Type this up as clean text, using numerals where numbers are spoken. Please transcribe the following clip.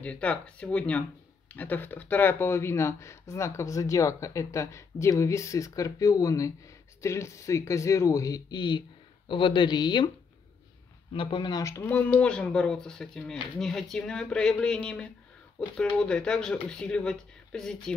Так, сегодня это вторая половина знаков зодиака. Это девы, весы, скорпионы, стрельцы, козероги и водолеи. Напоминаю, что мы можем бороться с этими негативными проявлениями от природы и также усиливать позитивные.